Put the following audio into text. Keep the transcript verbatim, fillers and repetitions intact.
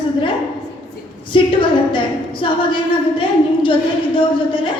ಸಿಟ್ಟು ಬರುತ್ತೆ. ಸೊ ಅವಾಗ ಏನಾಗುತ್ತೆ? ನಿಮ್ಮ ಜೊತೆಲಿ ಇದ್ದವ್ರ ಜೊತೆಲೆ.